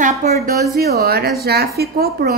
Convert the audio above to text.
Por 12 horas já ficou pronto.